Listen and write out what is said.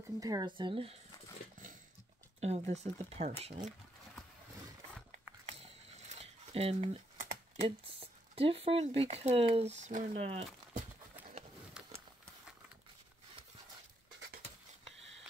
Comparison. Oh, this is the partial. And it's different because we're not